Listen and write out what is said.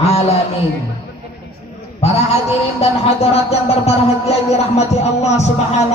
Alamin. Para hadirin dan hadirat yang berbahagia dirahmati Allah Subhanahu.